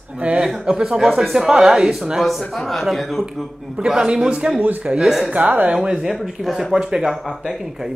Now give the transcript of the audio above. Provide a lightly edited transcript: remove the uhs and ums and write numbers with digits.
O pessoal gosta de separar isso, né? Gosta de separar, porque pra mim música é música. E esse cara é um exemplo de que você pode pegar a técnica e